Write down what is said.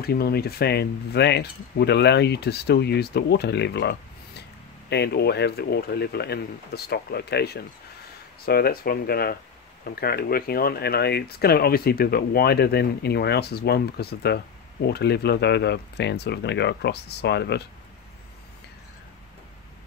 40mm fan that would allow you to still use the Autoleveler and or have the auto leveler in the stock location. So that's what I'm currently working on, and it's going to obviously be a bit wider than anyone else's one because of the auto leveler, though the fan's sort of going to go across the side of it.